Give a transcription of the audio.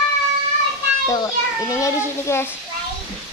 Tuh, ininya di sini guys.